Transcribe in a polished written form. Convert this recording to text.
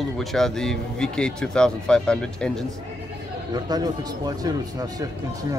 Which are the VK 2500 engines. Вертолет эксплуатируется на всех континентах.